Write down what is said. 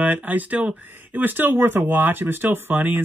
But it was still worth a watch. It was still funny.